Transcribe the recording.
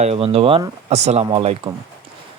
বন্ধুগণ, আসসালামু আলাইকুম।